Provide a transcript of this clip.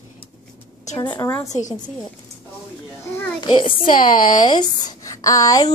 Turn it around so you can see it. Oh, yeah. It says, I